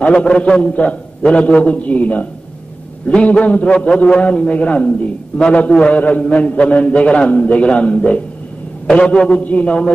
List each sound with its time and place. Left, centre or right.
0.0 s a man's voice: left